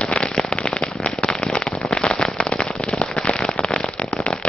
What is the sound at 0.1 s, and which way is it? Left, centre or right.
Firecracker, left.